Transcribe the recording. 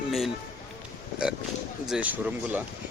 Main যে শোরুমগুলা।